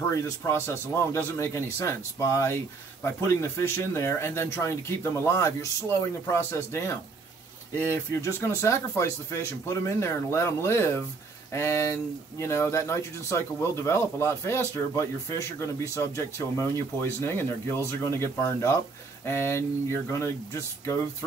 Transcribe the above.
Hurry this process along doesn't make any sense. By putting the fish in there and then trying to keep them alive, you're slowing the process down. If you're just going to sacrifice the fish and put them in there and let them live, and you know that nitrogen cycle will develop a lot faster, but your fish are going to be subject to ammonia poisoning and their gills are going to get burned up, and you're going to just go